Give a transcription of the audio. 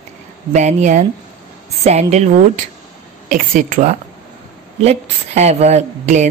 banyan, sandalwood, etc. Let's have a glance.